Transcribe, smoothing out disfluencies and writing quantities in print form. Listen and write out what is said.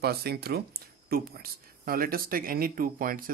Passing through 2 points. Now let us take any 2 points.